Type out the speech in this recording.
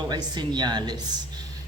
Ay senyales.